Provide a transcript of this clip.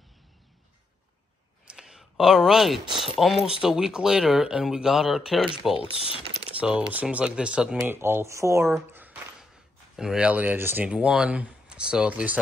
All right, almost a week later, and we got our carriage bolts. So it seems like they sent me all four. In reality, I just need one. So at least